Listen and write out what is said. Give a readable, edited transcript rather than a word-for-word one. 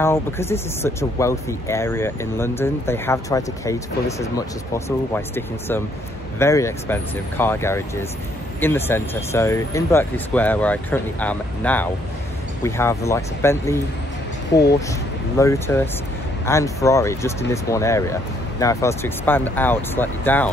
Now, because this is such a wealthy area in London, they have tried to cater for this as much as possible by sticking some very expensive car garages in the centre. So in Berkeley Square, where I currently am now, we have the likes of Bentley, Porsche, Lotus, and Ferrari just in this one area. Now, if I was to expand out slightly down,